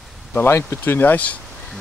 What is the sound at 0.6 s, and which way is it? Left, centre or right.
Speech, left.